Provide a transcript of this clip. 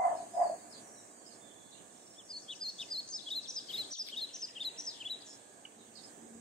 (no speech)